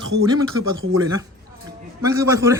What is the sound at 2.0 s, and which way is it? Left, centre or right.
Speech, centre.